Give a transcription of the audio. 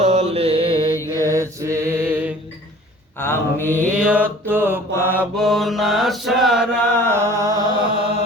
চলে গেছে, আমিও তো পাবো না সারা।